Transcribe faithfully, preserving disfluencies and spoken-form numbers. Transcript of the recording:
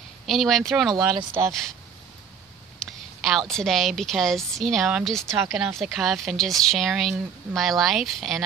Anyway, I'm throwing a lot of stuff out today because, you know, I'm just talking off the cuff and just sharing my life, and